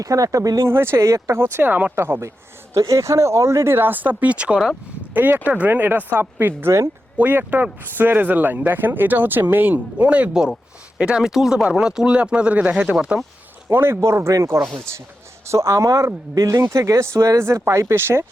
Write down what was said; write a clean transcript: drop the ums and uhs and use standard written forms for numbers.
এখানে একটা বিল্ডিং হয়েছে, এই একটা হচ্ছে আর আমারটা হবে। তো এখানে অলরেডি রাস্তা পিচ করা, এই একটা ড্রেন, এটা সাব পিট ড্রেন, ওই একটা সুয়ারেজের লাইন। দেখেন এটা হচ্ছে মেইন, অনেক বড়, এটা আমি তুলতে পারবো না, তুললে আপনাদেরকে দেখাইতে পারতাম। অনেক বড় ড্রেন করা হয়েছে। সো আমার বিল্ডিং থেকে সুয়ারেজের পাইপ এসে